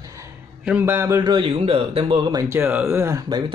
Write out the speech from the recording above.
Rumba, bolero gì cũng được, tempo các bạn chơi ở 78.